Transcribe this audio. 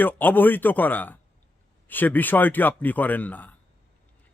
অবহিত করা, সে বিষয়টি আপনি করেন না।